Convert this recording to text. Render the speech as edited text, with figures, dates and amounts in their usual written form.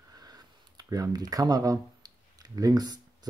Wir haben die Kamera. Links.